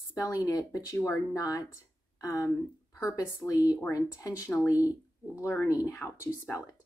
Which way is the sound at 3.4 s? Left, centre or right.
Left.